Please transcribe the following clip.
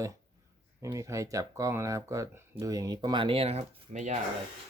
ไม่มีใครจับกล้องนะครับ ก็ดูอย่างนี้ประมาณนี้นะครับ ไม่ยากอะไร